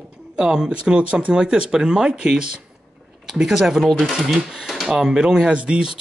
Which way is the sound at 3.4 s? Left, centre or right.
Centre.